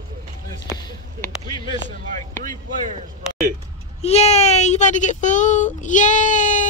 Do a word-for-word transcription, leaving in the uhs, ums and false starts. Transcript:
Listen, we missing like three players, bro. Yay, you about to get food? Yay!